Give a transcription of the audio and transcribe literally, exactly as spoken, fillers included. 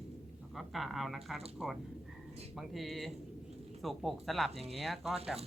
แล้วก็กะเอานะคะทุกคน บางที สูบปลูกสลับอย่างเงี้ยก็จะ